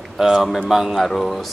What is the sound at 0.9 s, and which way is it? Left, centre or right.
Speech, centre.